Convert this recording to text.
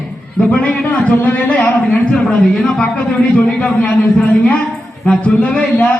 இந்த பிள்ளைங்கிட்ட நான் சொல்லவே இல்லை, யாரும் அப்படி நினைச்சிடக்கூடாது. ஏன்னா பக்கத்து வீடு சொல்லிட்டு அப்படின்னு யாரும் நினைச்சிடாதீங்க. நான் சொல்லவே இல்லை.